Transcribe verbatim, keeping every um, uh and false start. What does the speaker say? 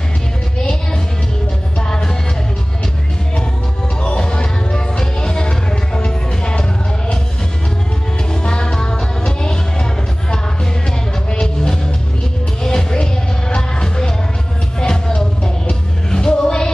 Never been he was proud of reputation. So now you're living her voice got away. My mama came from a soccer generation. You get a grip and watch live, set a little face.